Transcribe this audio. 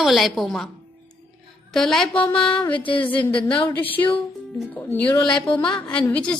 Lipoma. The lipoma which is in the nerve tissue, neurolipoma, and which is